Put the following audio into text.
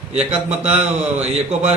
एकात्मता एकोपा.